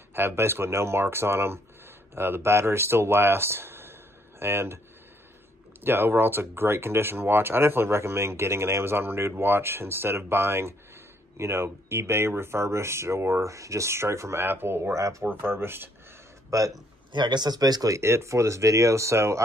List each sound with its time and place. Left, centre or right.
0.1 s speech: right
5.9 s speech: right
15.0 s speech: right
15.2 s speech: right
16.4 s speech: right
17.1 s speech: right
17.9 s speech: right